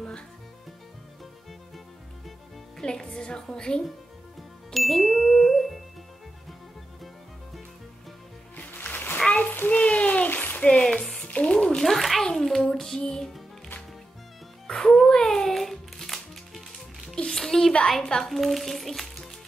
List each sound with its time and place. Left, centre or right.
2.8 s a woman's voice: centre
4.7 s music: centre
8.5 s music: left
9.7 s a sound: left
10.7 s music: centre
11.3 s music: left
11.8 s a sound: centre
12.6 s female singing: centre
14.7 s music: centre
17.3 s a sound: centre
18.0 s a child's voice: centre
18.3 s music: centre